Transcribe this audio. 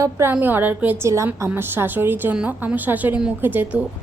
টপটা আমি অর্ডার করেছিলাম আমার শাশুড়ির জন্য। আমার শাশুড়ি মুখে যেহেতু